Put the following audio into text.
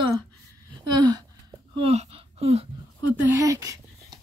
What the heck?